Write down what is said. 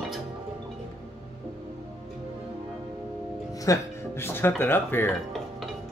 There's nothing up here.